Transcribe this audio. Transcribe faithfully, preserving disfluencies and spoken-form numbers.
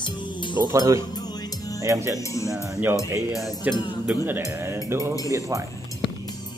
Lỗ thoát hơi. Em sẽ nhờ cái chân đứng để đỡ cái điện thoại.